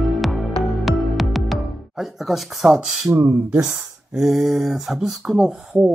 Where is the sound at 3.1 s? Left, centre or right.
Right.